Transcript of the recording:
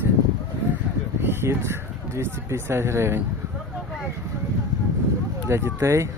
Вхід 250 гривень. Для дітей.